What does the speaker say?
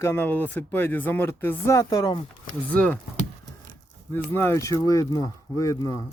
На велосипеді з амортизатором, з, не знаю, чи видно.